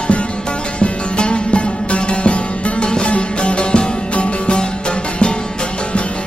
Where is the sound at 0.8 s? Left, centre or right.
Left.